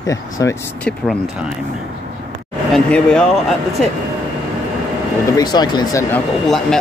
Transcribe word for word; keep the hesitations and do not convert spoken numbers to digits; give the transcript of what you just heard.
Yeah, so it's tip run time. And here we are at the tip, or the recycling centre. I've got all that metal.